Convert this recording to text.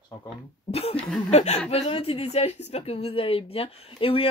C'est encore nous. Bonjour mes petits dessins, j'espère que vous allez bien. Et oui,